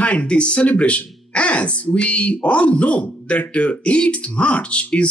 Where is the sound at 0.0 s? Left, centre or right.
Left.